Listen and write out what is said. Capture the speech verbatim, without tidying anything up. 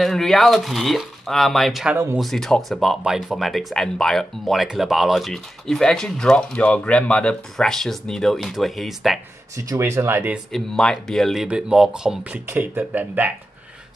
In reality, uh, my channel mostly talks about bioinformatics and bio molecular biology. If you actually drop your grandmother precious needle into a haystack situation like this, it might be a little bit more complicated than that.